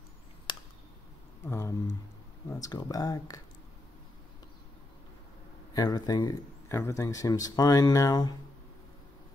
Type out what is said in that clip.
Let's go back. Everything seems fine now.